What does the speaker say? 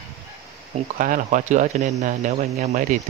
Cũng khá là khó chữa, cho nên nếu anh em ấy thì.